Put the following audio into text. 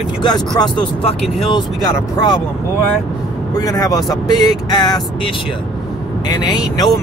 If you guys cross those fucking hills, we got a problem, boy. We're gonna have us a big ass issue. And ain't no